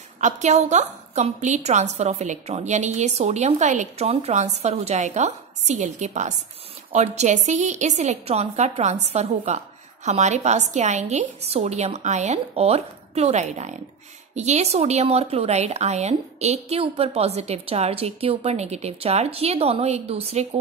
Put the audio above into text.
अब क्या होगा? Complete transfer of electron, यानी ये सोडियम का इलेक्ट्रॉन ट्रांसफर हो जाएगा Cl के पास, और जैसे ही इस इलेक्ट्रॉन का ट्रांसफर होगा हमारे पास क्या आएंगे? सोडियम आयन और क्लोराइड आयन। ये सोडियम और क्लोराइड आयन, एक के ऊपर पॉजिटिव चार्ज, एक के ऊपर नेगेटिव चार्ज, ये दोनों एक दूसरे को